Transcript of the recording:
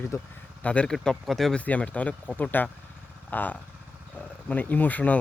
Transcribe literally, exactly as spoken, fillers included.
তাদেরকে টপকাতে হবে সিয়ামের, তাহলে কতটা মানে ইমোশনাল।